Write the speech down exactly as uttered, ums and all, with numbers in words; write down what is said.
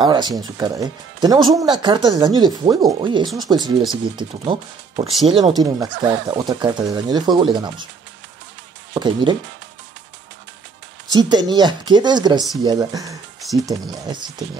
Ahora sí en su cara, ¿eh? Tenemos una carta de daño de fuego. Oye, eso nos puede servir al siguiente turno. Porque si ella no tiene una carta, otra carta de daño de fuego, le ganamos. Ok, miren. Sí tenía, qué desgraciada. Sí tenía, ¿eh? Sí tenía.